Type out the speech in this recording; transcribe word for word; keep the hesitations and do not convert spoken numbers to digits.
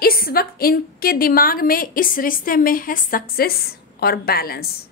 इस वक्त इनके दिमाग में इस रिश्ते में है सक्सेस और बैलेंस।